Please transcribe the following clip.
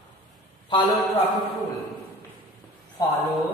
Follow traffic rule. Follow.